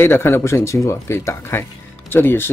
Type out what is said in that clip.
黑的，看的不是很清楚，可以打开。这里也是。